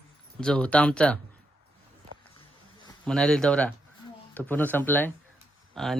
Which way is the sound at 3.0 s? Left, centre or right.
Centre.